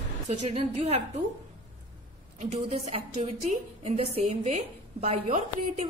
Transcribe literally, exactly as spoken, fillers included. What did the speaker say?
So children, you have to do this activity in the same way by your creative.